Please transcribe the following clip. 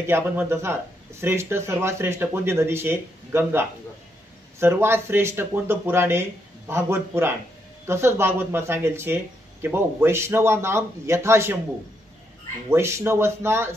की आपण म्हणतो ना श्रेष्ठ, सर्वात श्रेष्ठ कोणती नदी शे? गंगा. सर्वात श्रेष्ठ कोणतं पुराण आहे? भागवत पुराण. तसंच भागवत मा सांगेल छे की भाऊ वैष्णवा नाम यथाशंभू, वैष्णवसना.